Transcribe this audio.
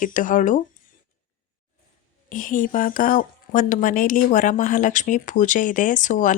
ಇತ್ತು ಅವಳು. ಇವಾಗ ಒಂದು ಮನೆಯಲ್ಲಿ ವರಮಹಾಲಕ್ಷ್ಮಿ ಪೂಜೆ ಇದೆ. ಸೊ.